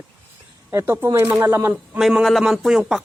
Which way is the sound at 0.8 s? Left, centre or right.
Right.